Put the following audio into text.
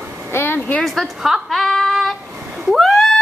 And here's the top hat. Woo!